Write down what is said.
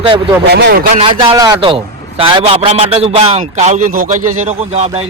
કઈ બધું. આમાં ઓળખાણ ના ચાલે. આ તો સાહેબ આપણા માટે જ ઉભા. કાળુજી ઠોકાઈ જશે તો કોણ જવાબદારી?